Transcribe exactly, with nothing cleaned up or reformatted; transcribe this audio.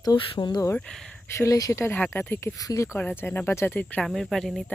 সুন্দর, আসলে সেটা ঢাকা থেকে ফিল করা যায় না, বা যাদের গ্রামের বাড়ি নেই।